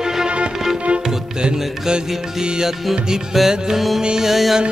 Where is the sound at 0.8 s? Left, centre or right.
Right.